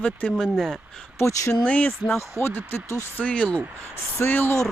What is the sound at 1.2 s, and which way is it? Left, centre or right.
Speech, left.